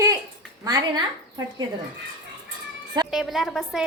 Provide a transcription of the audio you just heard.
मारे ना फटके धरून. टेबलार बसाय.